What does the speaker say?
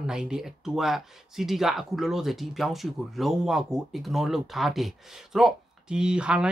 နိုင်တဲ့အတွက် City ကအခုလောလောဆယ်ဒီအပြောင်းရွှေ့ကိုလုံးဝကို ignore လုပ်ထားတယ်။ဆိုတော့ဒီဟာလန်